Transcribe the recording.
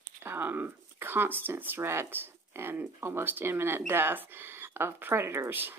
constant threat and almost imminent death of predators.